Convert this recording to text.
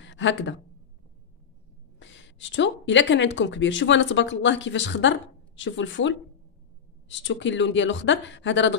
هكذا. شفتوا الا كان عندكم كبير، شوفوا أنا تبارك الله كيفاش خضر، شوفوا الفول، شفتوا كي اللون ديالو خضر. هذا راه.